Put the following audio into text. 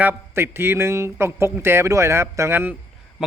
ครับติดทีนึงต้องพกกุญแจไปด้วยนะครับแต่งั้น